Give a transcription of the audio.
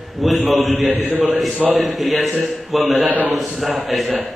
O'z mavjudiyatingizni burada isbot etib kelgansiz va millat ham buni sizni haqqingizda.